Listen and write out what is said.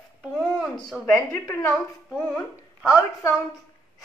Spoon. So when we pronounce spoon, how it sounds?